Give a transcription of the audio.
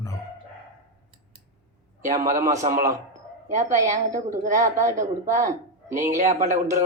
No. என் மொத மாசம் சம்பளம். ஏப்பா என்கிட்ட கொடுக்குற, அப்பா கிட்ட கொடுப்பா. நீங்களே அப்பாட்ட கொடுத்துருங்க.